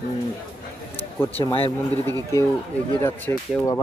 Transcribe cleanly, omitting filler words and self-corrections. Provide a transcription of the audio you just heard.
করছে। মায়ের মন্দিরের দিকে কেউ এগিয়ে যাচ্ছে, কেউ আবার।